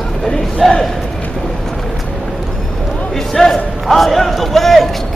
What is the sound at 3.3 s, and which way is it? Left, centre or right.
Speech, centre.